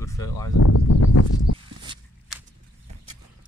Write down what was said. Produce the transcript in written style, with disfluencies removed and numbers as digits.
Good fertilizer.